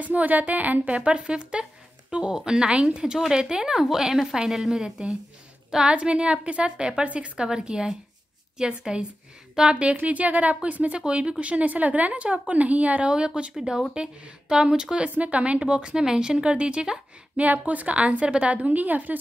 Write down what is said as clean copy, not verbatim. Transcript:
में हो जाते हैं and paper 5th to 9th जो रहते हैं ना वो MA final में रहते हैं। तो आज मैंने आपके साथ पेपर 6 कवर किया है। यस गाइज, तो आप देख लीजिए, अगर आपको इसमें से कोई भी क्वेश्चन ऐसा लग रहा है ना जो आपको नहीं आ रहा हो या कुछ भी डाउट है तो आप मुझको इसमें कमेंट बॉक्स में मेंशन कर दीजिएगा, मैं आपको उसका आंसर बता दूंगी या फिर।